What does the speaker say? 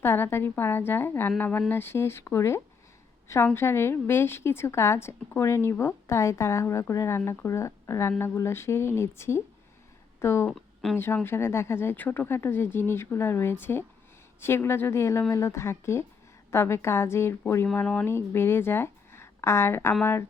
তাড়াতাড়ি পারা যায় রান্নাবান্না শেষ করে সংসারের বেশ কিছু কাজ করে নিব, তাই তাড়াহুড়া করে রান্নাগুলো সেরে নিচ্ছি। তো সংসারে দেখা যায় ছোটোখাটো যে জিনিসগুলো রয়েছে সেগুলো যদি এলোমেলো থাকে তবে কাজের পরিমাণ অনেক বেড়ে যায়। আর আমার